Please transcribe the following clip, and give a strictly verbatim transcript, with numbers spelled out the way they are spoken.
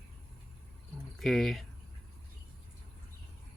โอเค